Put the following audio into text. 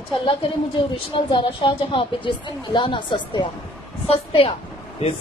अच्छा, अल्लाह करे मुझे ओरिजिनल ज़ारा शाहजहां पे जिस दिन मिला ना सस्ते।